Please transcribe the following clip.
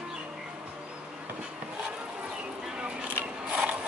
นั่งลงนั่งลง